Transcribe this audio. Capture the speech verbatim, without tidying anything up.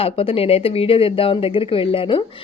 కాకపోతే నేనైతే వీడియో తీద్దామని దగ్గరికి వెళ్ళాను.